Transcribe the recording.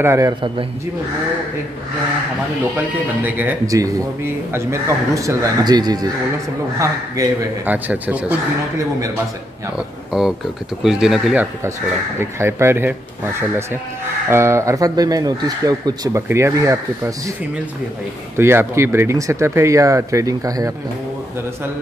आ रहे हैं अरफात भाई? जी भाई, वो एक हमारे लोकल के बंदे के हैं। जी। वो अभी अजमेर का हुरूस चल रहा है ना। जी। तो वो लोग सब लोग वहाँ गए हुए हैं। अच्छा। तो कुछ दिनों के लिए वो मेरे पास है यहाँ पर। ओके, तो कुछ दिनों के लिए आपके पास छोड़ा है। एक हाईपैड है माशाल्लाह से। अरफात भाई, मैं नोटिस किया कुछ बकरियाँ भी है आपके पास। जी, फीमेल्स भी है भाई। तो ये आपकी ब्रीडिंग सेटअप है या ट्रेडिंग का है आपका? वो दरअसल।